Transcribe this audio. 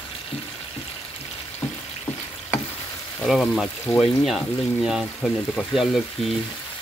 အလီၤပမၤဆိဝဲညၣ်လၢညါ ထၢနုာ်တကိးသ့ၣ်လၢခံ.